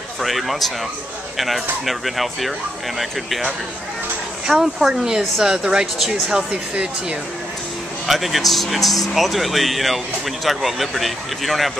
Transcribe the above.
For 8 months now, and I've never been healthier, and I couldn't be happier. How important is the right to choose healthy food to you? I think it's ultimately, when you talk about liberty, if you don't have the